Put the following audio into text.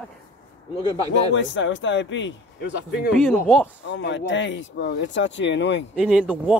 I'm not going back there. What was that? Was that a bee? It was a thing. Bee and wasp. Oh my days, bro. It's actually annoying. Isn't it the wasp?